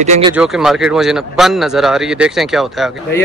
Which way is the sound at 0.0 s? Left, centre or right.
Right.